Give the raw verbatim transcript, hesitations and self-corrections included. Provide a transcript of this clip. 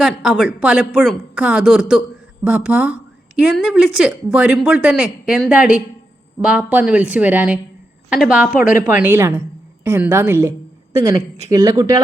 അവൾ പലപ്പോഴും കാതോർത്തു. ബാപ്പാ എന്ന് വിളിച്ച് വരുമ്പോൾ തന്നെ എന്താടി ബാപ്പ എന്ന് വിളിച്ച് വരാനേ? എന്റെ ബാപ്പ അവിടെ ഒരു പണിയിലാണ്. എന്താന്നില്ലേ ഇതിങ്ങനെ കിള്ള കുട്ടികളെ.